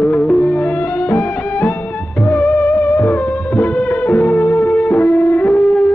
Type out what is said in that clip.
(no speech)